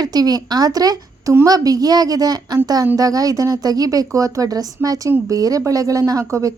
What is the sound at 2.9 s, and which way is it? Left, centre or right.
A woman's voice, right.